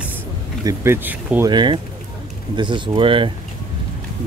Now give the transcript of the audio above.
The beach pool area. This is where